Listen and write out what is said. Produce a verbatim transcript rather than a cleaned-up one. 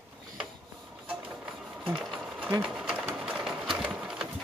Hmm. Hmm.